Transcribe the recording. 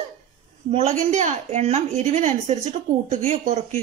മുളകിന്റെ എണ്ണം എരിവിനനുസരിച്ചിട്ട് കൂട്ടുകയോ കുറയ്ക്കുകയോ.